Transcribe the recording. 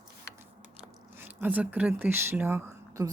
А закритий шлях. Тут.